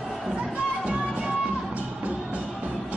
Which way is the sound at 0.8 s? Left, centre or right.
Right.